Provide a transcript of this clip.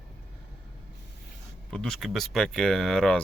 Подушки безпеки раз.